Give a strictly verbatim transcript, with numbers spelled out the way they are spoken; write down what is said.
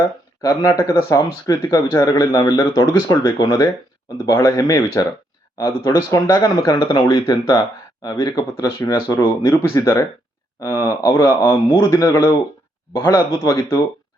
ಕರ್ನಾಟಕದ ಸಾಂಸ್ಕೃತಿಕ ವಿಚಾರಗಳಲ್ಲಿ ನಾವೆಲ್ಲರೂ ತೊಡಗಿಸ್ಕೊಳ್ಬೇಕು ಅನ್ನೋದೇ ಒಂದು ಬಹಳ ಹೆಮ್ಮೆಯ ವಿಚಾರ. ಅದು ತೊಡಗಿಸ್ಕೊಂಡಾಗ ನಮ್ಮ ಕನ್ನಡತನ ಉಳಿಯುತ್ತೆ ಅಂತ ಆ, ವೀರಕಪುತ್ರ ಶ್ರೀನಿವಾಸ್ ಅವರು ನಿರೂಪಿಸಿದ್ದಾರೆ. ಆ, ಅವರ ಆ ಮೂರು ದಿನಗಳು ಬಹಳ ಅದ್ಭುತವಾಗಿತ್ತು.